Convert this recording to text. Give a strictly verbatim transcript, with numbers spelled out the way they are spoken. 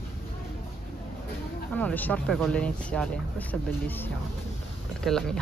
Hanno le sciarpe con le iniziali, questa è bellissima, perché è la mia.